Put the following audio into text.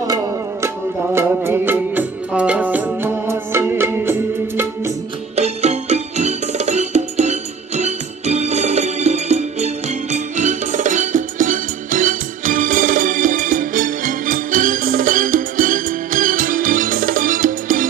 खुदा भी आसमां से।